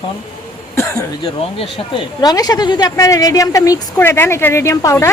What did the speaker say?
এখন এই যে রঙের সাথে যদি আপনারা রেডিয়ামটা মিক্স করে দেন, এটা রেডিয়াম পাউডার।